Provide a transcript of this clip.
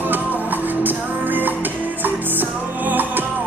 Tell me, is it so?